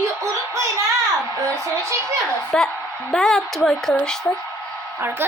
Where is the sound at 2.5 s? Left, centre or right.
Centre.